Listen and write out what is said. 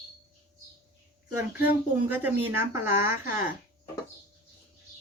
ส่วนเครื่องปรุงก็จะมีน้ำปลาร้าค่ะ